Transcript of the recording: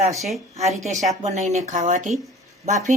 આવશે આ રીતે શાક બનાવીને ખાવાથી. બાફી.